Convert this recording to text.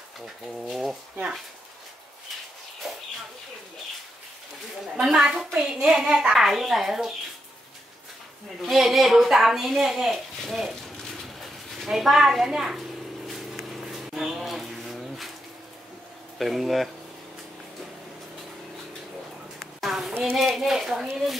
โอ้โห เนี่ย มันมาทุกปีเนี่ยเนี่ยตายอยู่ไหนอะลูก นี่ดูตามนี้เนี่ย ในบ้านแล้วเนี่ย เต็มเลย นี่ตรงนี้นี่